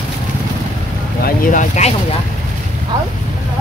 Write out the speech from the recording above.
Rồi nhiều rồi cái không vậy? Ừ.